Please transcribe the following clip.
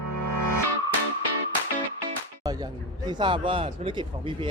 อย่างที่ทราบว่าธุรกิจของ BPS